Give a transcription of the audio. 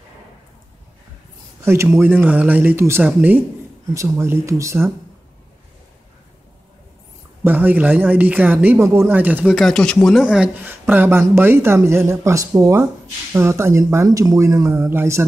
ហើយជាមួយនឹងកន្លែងលេខទូរស័ព្ទនេះខ្ញុំសូមឲ្យលេខទូរស័ព្ទបាទហើយកន្លែង ID card នេះបងប្អូនអាចធ្វើការចុះឈ្មោះហ្នឹងអាចប្រើបាន3តាមរយៈអ្នក passport អត្តសញ្ញាណប័ណ្ណជាមួយនឹង license។